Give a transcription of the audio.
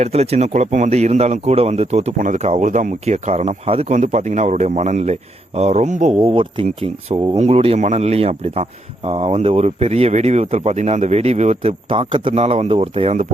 இடத்துல சின்ன குழப்பம் வந்து இருந்தாலும் கூட வந்து தோற்று போனதுக்கு அவர் தான் முக்கிய காரணம். அதுக்கு வந்து பார்த்தீங்கன்னா அவருடைய மனநிலை ரொம்ப over thinking. So உங்களுடைய மனநிலையும் அப்படி தான். வந்து ஒரு பெரிய வெடி விபத்தில் பார்த்தீங்கன்னா அந்த வெடி விபத்து தாக்கத்தினால வந்து ஒருத்தர் இறந்து.